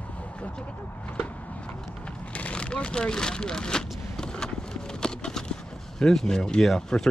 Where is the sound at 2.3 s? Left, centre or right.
Left.